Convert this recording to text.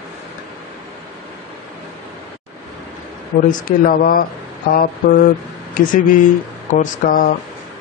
और इसके अलावा आप किसी भी कोर्स का।